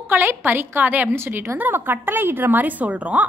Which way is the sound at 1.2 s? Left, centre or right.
Right.